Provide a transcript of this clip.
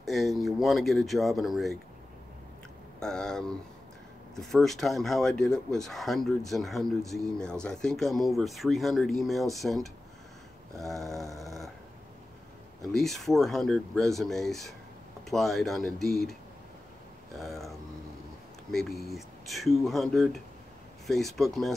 And you want to get a job in a rig. The first time how I did it was hundreds and hundreds of emails. I think I'm over 300 emails sent, at least 400 resumes applied on Indeed, maybe 200 Facebook